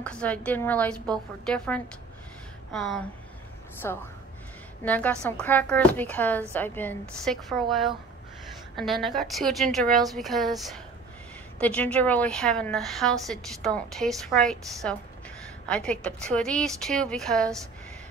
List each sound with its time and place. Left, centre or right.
0.0 s a woman's voice: centre
3.8 s a woman's voice: centre